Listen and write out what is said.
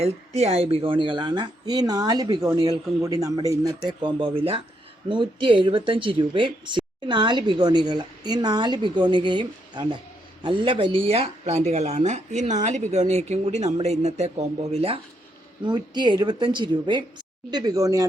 ഹെൽത്തിയായ ബിഗോണികളാണ്. ഈ 4 ബിഗോണികൾക്കും കൂടി നമ്മുടെ ഇന്നത്തെ കോംബോ വില 175 രൂപയും. ഈ 4 ബിഗോണികൾ, ഈ 4 ബിഗോണികയും ആണ് നല്ല വലിയ പ്ലാന്റുകളാണ്. ഈ 4 ബിഗോണിയയ്ക്കും കൂടി നമ്മുടെ ഇന്നത്തെ കോംബോ വില 175 രൂപയും. 2 ബിഗോണിയ.